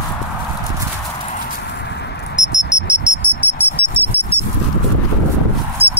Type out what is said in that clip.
(no speech)